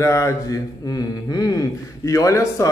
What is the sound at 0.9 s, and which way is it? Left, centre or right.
Speech, left.